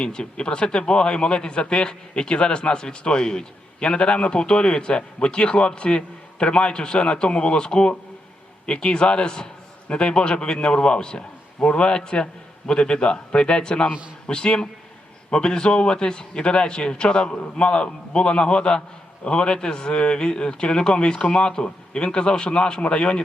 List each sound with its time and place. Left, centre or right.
0.0 s speech: left